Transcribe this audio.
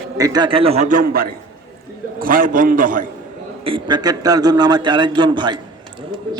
এটা খেলে হজম বাড়ে, ক্ষয় বন্ধ হয়। এই প্যাকেটটার জন্য আমাকে আরেকজন ভাই।